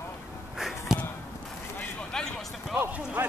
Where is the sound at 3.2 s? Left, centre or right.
Right.